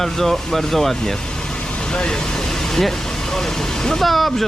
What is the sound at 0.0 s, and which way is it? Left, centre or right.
Speech, centre.